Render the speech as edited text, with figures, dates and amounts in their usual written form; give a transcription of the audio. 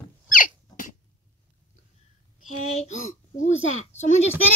Okay. What was that? Someone just finished.